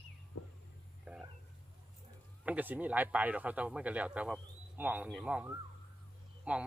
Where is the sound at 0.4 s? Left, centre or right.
Left.